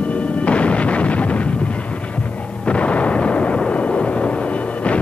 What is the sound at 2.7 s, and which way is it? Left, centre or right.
Artillery fire, left.